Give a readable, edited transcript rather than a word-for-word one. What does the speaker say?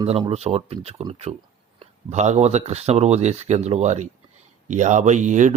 వందనములు సమర్పించుకొనుచు భాగవత కృష్ణప్రభు దేశికేంద్రుల వారి 57